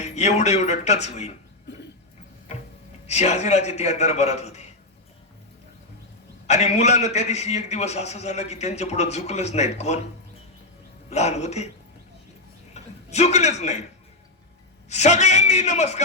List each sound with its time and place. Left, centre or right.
0.0 s a man's voice: left
3.1 s a man's voice: left
6.5 s a man's voice: left
11.1 s a man's voice: left
12.7 s a man's voice: left
14.8 s a man's voice: left